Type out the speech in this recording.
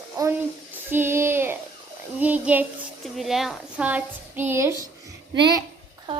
12'yi geçti bile. Saat 1 ve